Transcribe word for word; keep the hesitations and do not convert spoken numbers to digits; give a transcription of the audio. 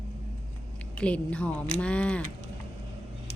กลิ่นหอมมาก